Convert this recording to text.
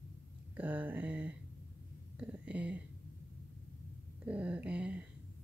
G A G A G A.